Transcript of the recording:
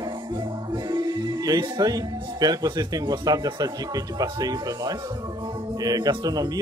E é isso aí. Espero que vocês tenham gostado dessa dica aí de passeio para nós. Gastronomia.